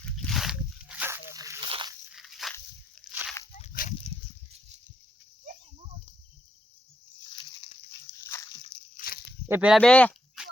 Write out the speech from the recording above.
એ પેલા બે.